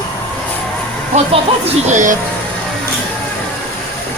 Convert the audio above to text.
Patrz, patrz, co się dzieje.